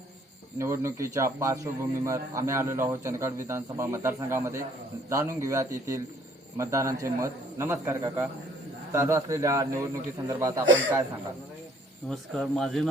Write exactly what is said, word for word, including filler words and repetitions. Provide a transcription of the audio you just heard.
निवडणुकीच्या पार्श्वभूमीवर आम्ही आलेलो आहोत चंदगड विधानसभा मतदारसंघामध्ये. जाणून घेऊयात येथील मतदारांचे मत. नमस्कार काका, चालू असलेल्या निवडणुकीसंदर्भात आपण काय सांगाल? नमस्कार, माझे.